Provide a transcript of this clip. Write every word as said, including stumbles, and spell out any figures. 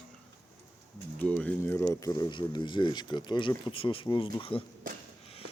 До генератора железячка, тоже подсос воздуха.